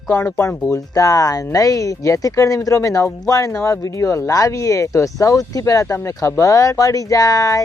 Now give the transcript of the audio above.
કરવાનું પણ ભૂલતા નહીં, જેથી કરીને મિત્રો અમે નવા નવા વિડીયો લાવીએ તો સૌથી પહેલા તમને ખબર પડી જાય.